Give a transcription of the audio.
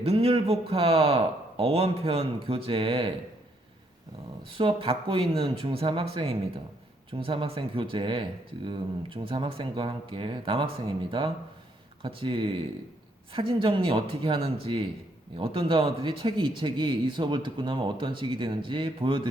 능률보카 어원편 교재 수업 받고 있는 중3 학생입니다. 중3 학생 교재 지금 중3 학생과 함께 남학생입니다. 같이 사진 정리 어떻게 하는지, 어떤 단어들이 책이 이 책이 이 수업을 듣고 나면 어떤 식이 되는지 보여드립니다.